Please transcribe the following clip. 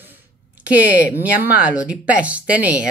Che mi ammalo di peste nera.